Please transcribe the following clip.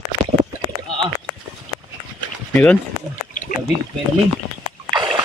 Meron? Sabi, pwede.